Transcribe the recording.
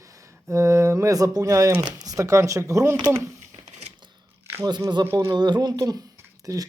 Ми заповняємо стаканчик ґрунтом. Ось ми заповнили ґрунтом. Трішки.